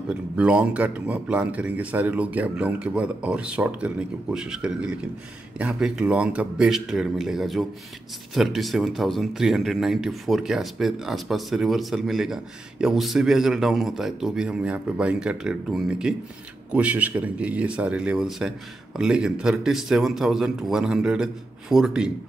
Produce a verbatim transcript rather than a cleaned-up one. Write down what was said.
Long का plan करेंगे। सारे लोग गैप डाउन के बाद और शॉर्ट करने की कोशिश करेंगे, लेकिन यहाँ पे एक लॉन्ग का बेस्ट ट्रेड मिलेगा जो thirty seven thousand three hundred ninety four के आस आसपास से रिवर्सल मिलेगा, या उससे भी अगर डाउन होता है तो भी हम यहाँ पे बाइंग का ट्रेड ढूंढने की कोशिश करेंगे। ये सारे लेवल्स हैं, लेकिन thirty seven thousand one hundred fourteen।